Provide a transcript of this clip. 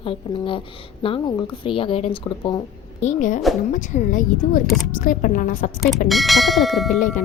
கால் பண்ணுங்கள். நாங்கள் உங்களுக்கு ஃப்ரீயாக கைடன்ஸ் கொடுப்போம். நீங்கள் நம்ம சேனலை இது வரைக்கும் சப்ஸ்கிரைப் பண்ணலன்னா சப்ஸ்கிரைப் பண்ணி பக்கத்தில் இருக்கிற பெல் ஐக்கானை.